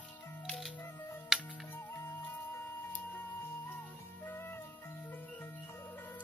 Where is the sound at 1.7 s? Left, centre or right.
Left.